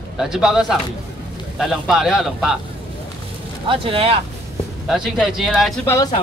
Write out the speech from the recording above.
来，这包阁送你，来200了，200。啊，一个啊。来，先提钱来，这包阁送。